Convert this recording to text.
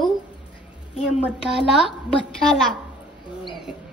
ये मसाला मसाला।